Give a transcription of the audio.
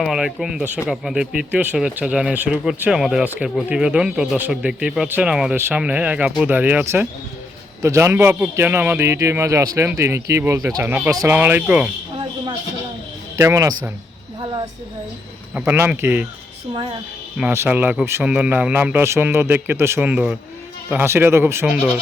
আসসালামু আলাইকুম দর্শক, আপনাদের প্রীতি ও শুভেচ্ছা জানিয়ে শুরু করছি আমাদের আজকের প্রতিবেদন। তো দর্শক দেখতেই পাচ্ছেন আমাদের সামনে এক আপু দাঁড়িয়ে আছে। তো জানবো আপু কেন আমাদের ইউটিউবের মাঝে আসলেন, তিনি কি বলতে চান। আপু আসসালামু আলাইকুম। ওয়ালাইকুম আসসালাম। কেমন আছেন? ভালো আছি ভাই। আপনার নাম কি? সুমায়া। মাশাআল্লাহ, খুব সুন্দর নাম। নামটাও সুন্দর, দেখতে তো সুন্দর, তো হাসিটা তো খুব সুন্দর।